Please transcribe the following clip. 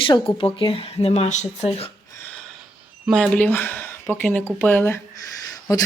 Вішалку, поки нема ще цих меблів, поки не купили. От.